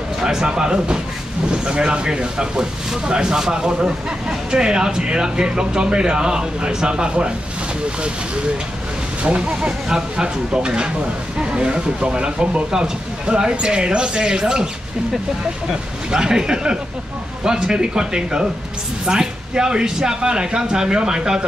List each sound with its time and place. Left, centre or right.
0.2 s speech: centre
9.2 s speech: right
15.7 s speech: centre